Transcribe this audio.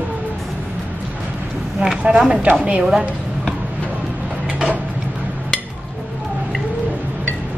Rồi sau đó mình trộn đều lên.